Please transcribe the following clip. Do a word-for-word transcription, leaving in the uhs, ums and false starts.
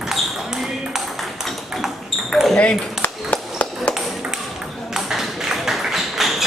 Henk.